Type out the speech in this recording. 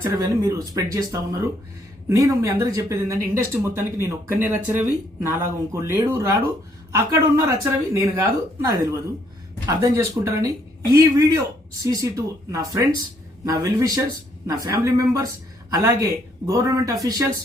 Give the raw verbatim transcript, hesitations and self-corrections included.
రచ్చరవి అని మీరు స్ప్రెడ్ చేస్తూ ఉన్నారు. నేను మీ అందరికీ చెప్పేది ఏంటంటే, ఇండస్ట్రీ మొత్తానికి నేను ఒక్కనే రచ్చరవి, నాలాగా ఇంకో లేడు, రాడు. అక్కడ ఉన్న రచ్చరవి నేను కాదు, నాకు తెలియదు. అర్థం చేసుకుంటారని ఈ video CC to నా ఫ్రెండ్స్, నా వెల్ విషర్స్, నా ఫ్యామిలీ మెంబర్స్, అలాగే గవర్నమెంట్ అఫీషియల్స్.